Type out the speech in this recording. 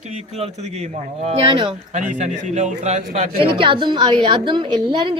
Week കളിച്ചത് ഗെയിമാണോ? ഞാനോ? Anees love strategy. എനിക്ക് അതും അറിയില്ല. അതും എല്ലാരും.